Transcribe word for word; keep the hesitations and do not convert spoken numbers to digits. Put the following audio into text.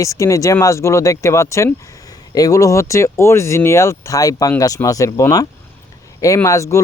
স্ক্রিনে যে মাছগুলো দেখতে পাচ্ছেন, এগুলো হচ্ছে অরিজিনাল থাই পাঙ্গাস মাছের পোনা। এই মাছগুলো।